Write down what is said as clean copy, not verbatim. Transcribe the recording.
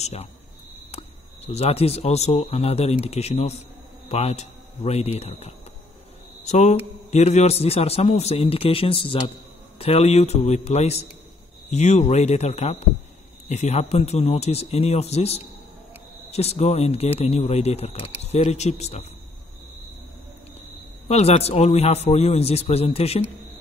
Down. So that is also another indication of bad radiator cap. So dear viewers, these are some of the indications that tell you to replace your radiator cap. If you happen to notice any of this, just go and get a new radiator cap. It's very cheap stuff. Well, that's all we have for you in this presentation.